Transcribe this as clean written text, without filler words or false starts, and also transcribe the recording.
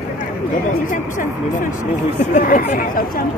平山不算小山。